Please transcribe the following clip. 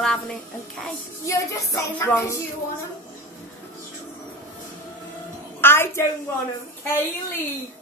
Having it, okay? You're just saying that because you want them. I don't want them. Kaylee.